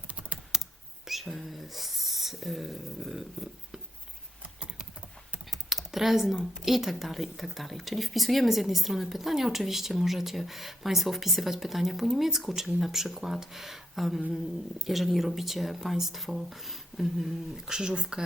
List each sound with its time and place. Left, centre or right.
0.1 s computer keyboard: right
1.0 s speech: centre
5.5 s computer keyboard: centre
6.6 s speech: centre
17.7 s speech: centre